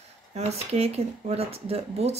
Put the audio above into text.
Gaan we eens kijken wat dat de boodschap.